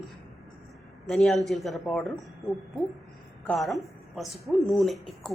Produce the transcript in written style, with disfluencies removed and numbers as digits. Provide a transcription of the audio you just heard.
ధనియాలు జీలకర్ర పౌడరు, ఉప్పు, కారం, పసుపు, నూనె ఎక్కువ.